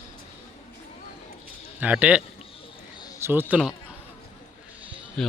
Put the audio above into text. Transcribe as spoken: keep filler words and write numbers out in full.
అటే చూస్తున్నాం.